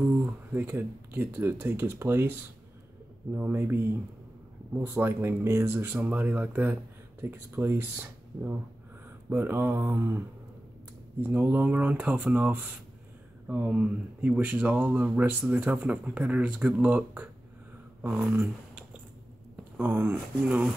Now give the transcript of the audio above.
Who they could get to take his place. You know, maybe most likely Miz or somebody like that take his place, you know. But he's no longer on Tough Enough. He wishes all the rest of the Tough Enough competitors good luck. You know,